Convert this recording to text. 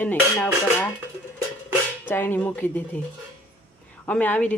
અને એના ઉપર આ ચાયણી મૂકી દીધી. અમે આવી.